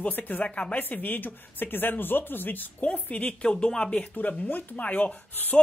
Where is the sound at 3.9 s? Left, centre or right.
Left.